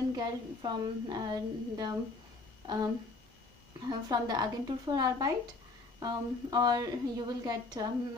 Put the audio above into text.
Geld from the Agentur für Arbeit, or you will get.